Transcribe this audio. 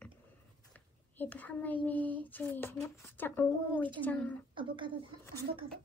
3枚目、せーの、じゃん。おー、いくちゃん。アボカドだ、アボカド。